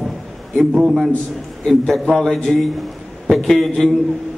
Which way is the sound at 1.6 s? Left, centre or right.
Centre.